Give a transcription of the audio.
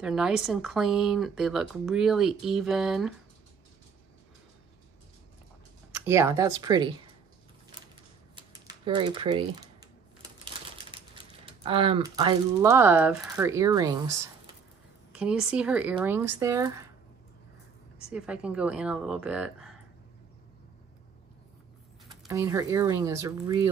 They're nice and clean. They look really even. Yeah, that's pretty. Very pretty. I love her earrings. Can you see her earrings there? Let's see if I can go in a little bit. I mean, her earring is really